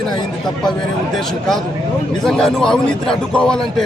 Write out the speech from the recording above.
అయింది తప్ప వేరే ఉద్దేశం కాదు. నిజంగా నువ్వు అవినీతిని అడ్డుకోవాలంటే.